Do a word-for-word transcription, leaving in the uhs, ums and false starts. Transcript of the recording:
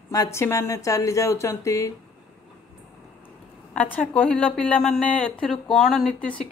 ମାଛିମାନେ ଚାଲି ଯାଉଛନ୍ତି। ଆଚ୍ଛା କହିଲ ପିଲାମାନେ, ଏଥିରୁ କ'ଣ ନୀତି?